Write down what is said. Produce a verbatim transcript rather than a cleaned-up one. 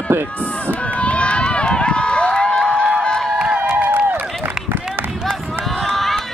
Olympics.